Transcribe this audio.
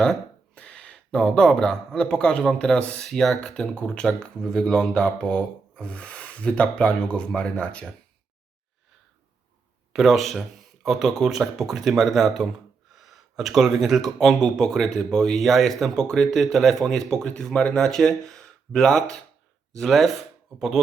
No dobra, ale pokażę Wam teraz, jak ten kurczak wygląda po wytaplaniu go w marynacie. Proszę, oto kurczak pokryty marynatą. Aczkolwiek nie tylko on był pokryty, bo i ja jestem pokryty, telefon jest pokryty w marynacie, blat, zlew, podłoga.